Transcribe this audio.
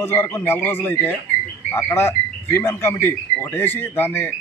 రోజు వరకు నెల రోజులైతే అక్కడ 3 మెన్ కమిటీ ఒకటి వేసి దాన్ని